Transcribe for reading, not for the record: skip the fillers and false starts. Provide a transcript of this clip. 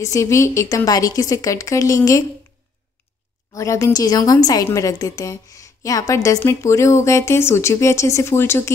इसे भी एकदम बारीकी से कट कर लेंगे और अब इन चीज़ों को हम साइड में रख देते हैं। यहाँ पर 10 मिनट पूरे हो गए थे, सूजी भी अच्छे से फूल चुकी।